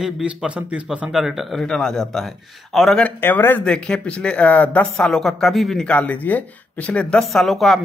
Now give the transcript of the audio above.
20% 30% का रिटर्न आ जाता है। और अगर एवरेज देखें पिछले 10 सालों का, कभी भी निकाल लीजिए, पिछले 10 सालों का।